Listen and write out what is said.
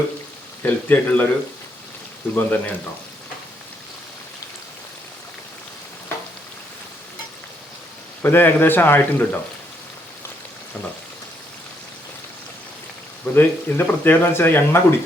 Healthy ആയിട്ടുള്ളൊരു വിഭവം തന്നെയാണ് കേട്ടോ. അപ്പോൾ ഇത് ഏകദേശം ആയിട്ടുണ്ട് കേട്ടോ, കണ്ടോ. അപ്പോൾ ഇതിന്റെ പ്രത്യേകത എന്ന് വെച്ചാൽ എണ്ണ കുടിക്കും.